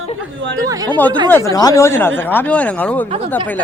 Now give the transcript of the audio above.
ဟုတ်ပါဘူးသူတို့ကစကားပြောချင်တာစကားပြောရင်လည်းငါတို့သက်သက်ဖိတ်။